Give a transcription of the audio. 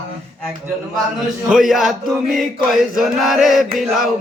একজন মানুষ হইয়া তুমি কয়জনারে বিলাও।